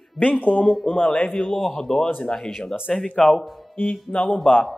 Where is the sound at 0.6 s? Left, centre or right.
Centre.